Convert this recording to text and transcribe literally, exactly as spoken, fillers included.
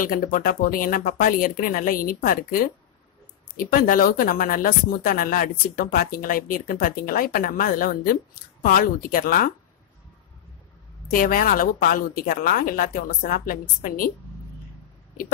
கண்டு போட்டால் போதும். ஏன்னா பப்பாளி ஏற்கனவே நல்லா இனிப்பாக இருக்குது. இப்போ இந்த அளவுக்கு நம்ம நல்லா ஸ்மூத்தாக நல்லா அடிச்சுக்கிட்டோம். பார்த்தீங்களா எப்படி இருக்குன்னு பார்த்தீங்களா? இப்போ நம்ம அதில் வந்து பால் ஊற்றிக்கிறலாம். தேவையான அளவு பால் ஊற்றிக்கிறலாம். எல்லாத்தையும் ஒன்று சினாப்பில் மிக்ஸ் பண்ணி இப்போ